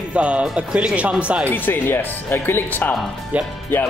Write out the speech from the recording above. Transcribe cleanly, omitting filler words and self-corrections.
Acrylic charm size. Keychain, yes. Acrylic charm. Yep. Yeah,